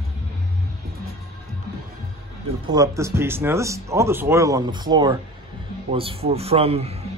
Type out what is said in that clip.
I'm gonna pull up this piece. Now all this oil on the floor was from